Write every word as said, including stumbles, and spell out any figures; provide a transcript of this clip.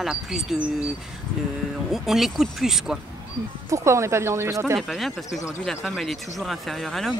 A plus de, de on, on l'écoute plus, quoi. Pourquoi on n'est pas bien en deux mille vingt et un? Parce qu'on n'est pas bien, parce qu'aujourd'hui la femme elle est toujours inférieure à l'homme.